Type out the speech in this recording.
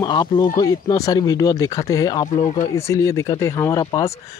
आप लोगों को इतना सारी वीडियो दिखाते हैं, आप लोगों को इसीलिए दिखाते हैं हमारा पास।